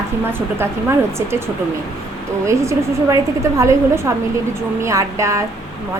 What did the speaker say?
কাকিমা, ছোটো কাকিমার হচ্ছে একটা ছোটো মেয়ে। তো এসেছিলো শ্বশুরবাড়ি থেকে, তো ভালোই হলো, সব মিলিয়ে একটু জমিয়ে আড্ডা।